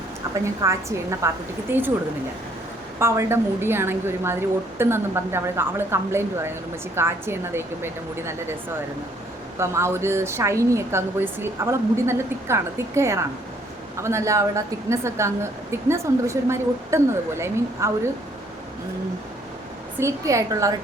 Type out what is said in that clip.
അപ്പം ഞാൻ കാച്ചി എണ്ണ പാത്തുട്ടിക്ക് തേച്ച് കൊടുക്കുന്നില്ല. അപ്പോൾ അവളുടെ മുടിയാണെങ്കിൽ ഒരുമാതിരി ഒട്ടുന്നെന്നും പറഞ്ഞിട്ട് അവൾ കംപ്ലൈൻറ്റ് പറയുന്നുണ്ട്, പക്ഷേ കാച്ചി എണ്ണ തേക്കുമ്പോൾ എന്റെ മുടി നല്ല രസമായിരുന്നു. അപ്പം ആ ഒരു ഷൈനിയൊക്കെ അങ്ങ് പോയി. അവളെ മുടി നല്ല തിക്കാണ്, തിക്ക് ഹെയറാണ്. അപ്പം നല്ല അവളുടെ തിക്നെസ്സൊക്കെ അങ്ങ്, തിക്നെസ് ഉണ്ട്, പക്ഷെ ഒരുമാതിരി ഒട്ടുന്നത് പോലെ, I mean ആ ഒരു സിൽക്കി ആയിട്ടുള്ള ഒരു.